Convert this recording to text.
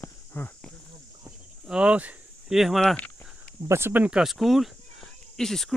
हाँ, और ये हमारा बचपन का स्कूल। इस स्कूल।